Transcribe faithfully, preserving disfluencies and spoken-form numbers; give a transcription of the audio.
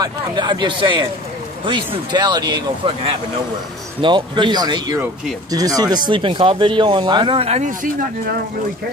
I'm, I'm just saying, police brutality ain't gonna fucking happen nowhere. No. Especially on an eight-year-old kid. Did you no, see the sleeping cop video online? I don't. I didn't see nothing. I don't really care.